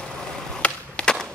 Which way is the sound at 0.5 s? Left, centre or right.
Centre.